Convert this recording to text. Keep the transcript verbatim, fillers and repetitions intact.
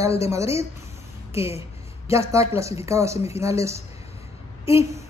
De Madrid, que ya está clasificado a semifinales y